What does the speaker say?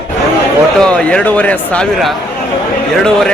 ಒಟ್ಟು 2,500, 2.5.